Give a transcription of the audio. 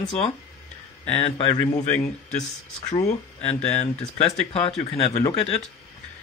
And by removing this screw and then this plastic part, you can have a look at it.